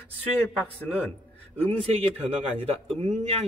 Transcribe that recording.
Swell 박스는 음색의 변화가 아니라 음량.